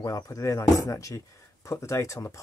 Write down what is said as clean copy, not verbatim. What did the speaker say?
When I put it in, I didn't actually put the date on the